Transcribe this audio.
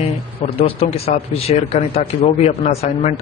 और दोस्तों के साथ भी शेयर करें ताकि वो भी अपना असाइनमेंट।